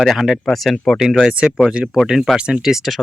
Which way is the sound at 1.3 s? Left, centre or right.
Centre.